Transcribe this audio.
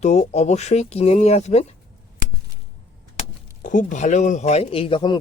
তো অবশ্যই কিনে নিয়ে আসবেন, খুব ভালো হয় এই রকম।